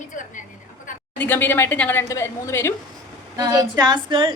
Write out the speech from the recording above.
അതിഗംഭീരമായിട്ട് ഞങ്ങൾ രണ്ട് മൂന്ന് പേരും ടാസ്കുകൾ.